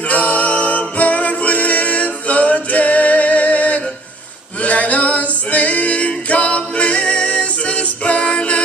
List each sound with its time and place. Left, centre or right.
0.1 s music: left
4.6 s male singing: left